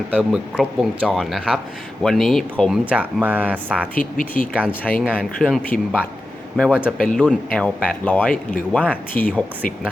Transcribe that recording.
เติมหมึกครบวงจรนะครับ วันนี้ผมจะมาสาธิตวิธีการใช้งานเครื่องพิมพ์บัตร ไม่ว่าจะเป็นรุ่น L800 หรือว่า T60 นะ